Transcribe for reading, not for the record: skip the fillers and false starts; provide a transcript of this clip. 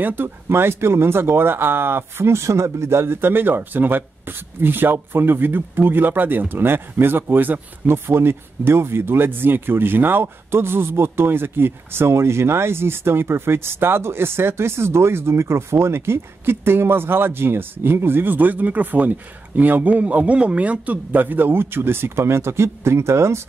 Mas pelo menos agora a funcionalidade dele está melhor. Você não vai enfiar o fone de ouvido e o plug lá para dentro, né? Mesma coisa no fone de ouvido. O LEDzinho aqui original, todos os botões aqui são originais e estão em perfeito estado, exceto esses dois do microfone aqui, que tem umas raladinhas, inclusive os dois do microfone. Em algum momento da vida útil desse equipamento aqui, 30 anos,